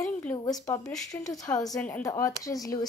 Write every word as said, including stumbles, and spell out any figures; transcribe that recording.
Blue was published in two thousand and the author is Louis.